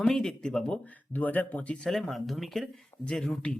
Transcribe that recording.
দেখতে পাবো 2025 সালে মাধ্যমিকের যে রুটিন।